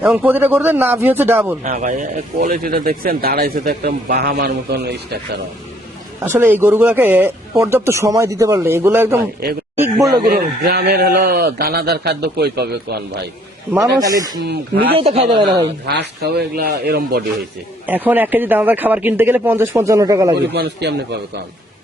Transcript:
এবং প্রতিটা গরুতে নাভি হচ্ছে ডাবল। হ্যাঁ ভাই, কোয়ালিটিটা দেখছেন, দাঁড়াইছে তো একটা বাহামার মতন স্ট্রাকচার। আসলে এই গরুগুলোকে পর্যাপ্ত সময় দিতে পারলে এগুলো একদম ঠিক বললে গরু। গ্রামের হলো দানাদার খাদ্য কই পাবে কোন ভাই? মানুষ খালি নিজেই তো খাইতে পারে না ভাই। ঘাস খাবে, এগুলা এরম বডি হয়েছে। এখন 1 কেজি দানাদার খাবার কিনতে গেলে 50-55 টাকা লাগে। গরিব মানুষ কেমনে পাবে কোন?